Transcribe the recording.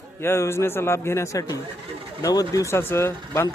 या योजनेचा लाभ घेण्यासाठी 90 दिवसाचं बांधकाम.